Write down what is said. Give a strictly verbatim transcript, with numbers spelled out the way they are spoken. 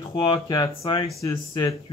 trois, quatre, cinq, six, sept,